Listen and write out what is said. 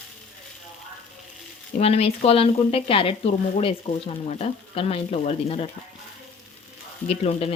మనం వేసుకోవాలనుకుంటే క్యారెట్ తురుము కూడా వేసుకోవచ్చు అనమాట. కానీ మా ఇంట్లో ఎవరు తినరు అట్లా, గిట్ల ఉంటేనే.